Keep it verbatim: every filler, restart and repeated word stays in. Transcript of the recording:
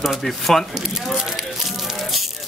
Gonna be fun.